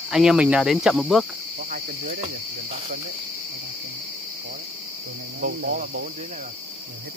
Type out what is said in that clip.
Anh em mình là đến chậm một bước. Có 2 cân dưới đấy nhỉ, gần 3 cân đấy. 3 cân. Có đấy. Bầu to và bầu dưới này là.